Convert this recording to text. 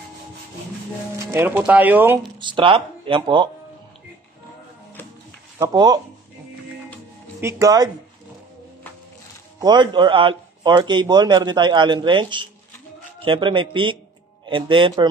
Meron po tayong strap. Ayan po. Kapo. Pick guard. Cord or cable. Meron din tayong Allen wrench. Siyempre may pick. And then